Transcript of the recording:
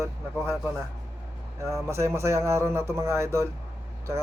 Nakuha ko na. Masaya-masaya ang araw na to mga idol. Tsaka